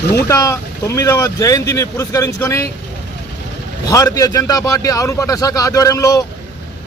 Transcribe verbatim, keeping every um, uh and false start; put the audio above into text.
నూట తొమ్మిదవ జయంతిని పురస్కరించుకొని భారతీయ జనతా పార్టీ ఆనుపాట శాఖ ఆధ్వర్యంలో.